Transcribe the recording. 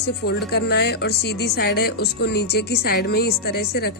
से फोल्ड करना है और सीधी साइड है उसको नीचे की साइड में ही इस तरह से रखना।